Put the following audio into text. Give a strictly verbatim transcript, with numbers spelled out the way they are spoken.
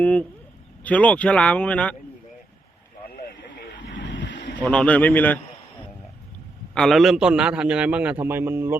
เชื้อโรคเชื้อราบ้างไหมนะ ไม่มีเลยหนอนเลยไม่มี โอ้หนอนเลยไม่มีเลย อ่าแล้วเริ่มต้นนะทำยังไงบ้างอะทำไมมันลด